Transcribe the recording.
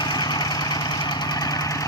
(no speech)